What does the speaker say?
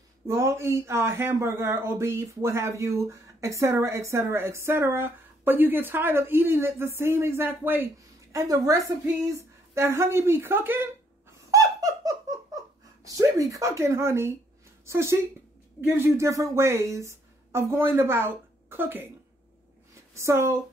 We all eat hamburger or beef, what have you, etc., etc., etc. But you get tired of eating it the same exact way. And the recipes that Honey be cooking, she be cooking, honey. So she gives you different ways of going about cooking. So